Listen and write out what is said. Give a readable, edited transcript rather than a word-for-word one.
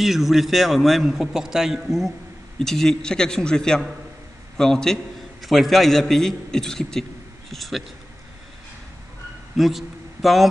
Je voulais faire moi-même mon propre portail ou utiliser chaque action que je vais faire pour présenter, je pourrais le faire avec les API et tout scripter, si je souhaite. Donc, par exemple,